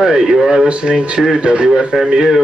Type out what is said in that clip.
Right, you are listening to WFMU.